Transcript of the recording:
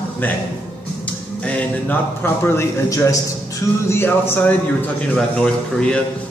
네. And not properly addressed to the outside, you were talking about North Korea.